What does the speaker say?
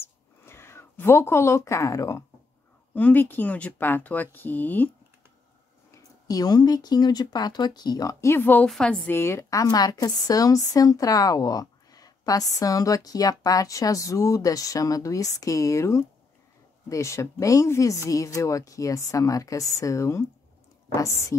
Vou colocar, ó, um biquinho de pato aqui e um biquinho de pato aqui, ó. E vou fazer a marcação central, ó, passando aqui a parte azul da chama do isqueiro. Deixa bem visível aqui essa marcação, assim.